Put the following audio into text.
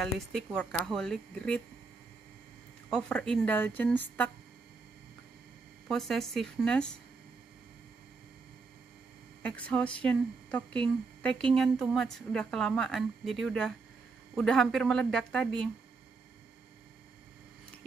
Realistic, workaholic, greed, overindulgence, stuck, possessiveness, exhaustion, talking, taking on too much, udah kelamaan, jadi udah hampir meledak tadi.